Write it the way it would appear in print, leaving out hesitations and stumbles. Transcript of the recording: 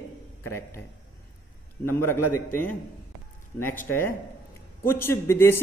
Correct है। Number अगला देखते हैं। नेक्स्ट है, कुछ विदेशी।